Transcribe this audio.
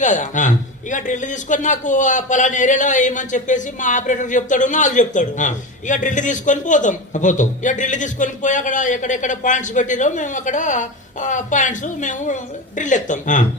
కదా. ఇక డ్రిల్ తీసుకొని నాకు ఆ పలానా ఏరియాలో ఏమని చెప్పేసి మా ఆపరేటర్ చెప్తాడు, నాకు చెప్తాడు. ఇక డ్రిల్ తీసుకొని పోతాం. పోతావు. ఇక డ్రిల్ తీసుకొని పోయి అక్కడ ఎక్కడెక్కడ పాయింట్స్ పెట్టిరో మేము అక్కడ ఆ పాయింట్స్ మేము డ్రిల్ ఎత్తాం.